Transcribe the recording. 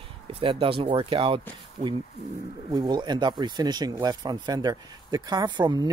If that doesn't work out, we will end up refinishing left front fender. The car from